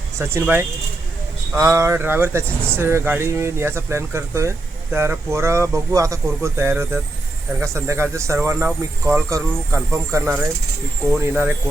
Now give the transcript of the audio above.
सचिन भाई ड्रायव्हर त्याचीच गाडी न्यायचा प्लॅन करतोय. तर पोरं बघू आता कोण कोण तयार होतात, कारण का संध्याकाळच्या सर्वांना मी कॉल करून कन्फर्म करणार आहे की कोण येणार आहे, कोण.